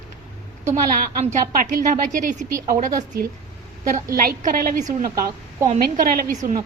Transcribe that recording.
तुम्हाला आमच्या पाटील धाबाची रेसिपी आवडत असतील तर लाईक करायला विसरू नका, कॉमेंट करायला विसरू नका.